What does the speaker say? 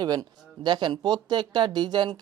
নেবেন। দেখেন প্রত্যেকটা ডিজাইন।